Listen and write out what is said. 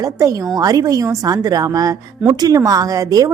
பலத்தையும் அறிவையும் சார்ந்திராம முற்றிலுமாக தேவ.